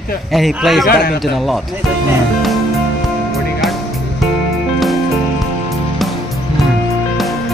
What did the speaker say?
And he plays badminton a lot.